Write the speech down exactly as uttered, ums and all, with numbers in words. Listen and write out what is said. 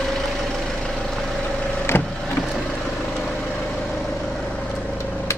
(no speech)